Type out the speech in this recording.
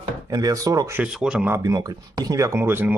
NVS 40 щось схоже на бінокль. Їх ні в якому разі не